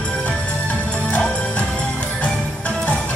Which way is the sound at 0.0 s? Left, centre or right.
Centre.